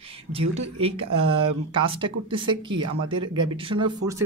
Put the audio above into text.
যেহেতু এই কাজটা করতেছে কি আমাদের গ্র্যাভিটেশনাল ফোর্সের।